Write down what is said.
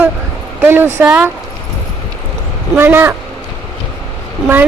తెలుసా? మన.